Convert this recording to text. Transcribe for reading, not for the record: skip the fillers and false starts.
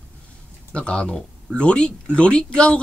なんかロリ顔。